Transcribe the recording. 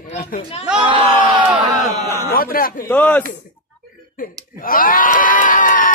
¡No! Otra. Dos. ¡Ah!